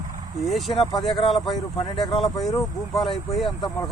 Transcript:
వేసిన 10 ఎకరాల పైరు, 12 ఎకరాల పైరు భూమిపాలు అయిపోయి అంత మొలక.